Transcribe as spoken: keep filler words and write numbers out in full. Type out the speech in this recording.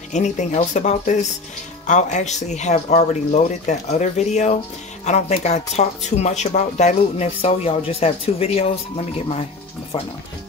Anything else about this, I'll actually have already loaded that other video. I don't think I talked too much about diluting. If so, y'all just have two videos. Let me get my, my funnel.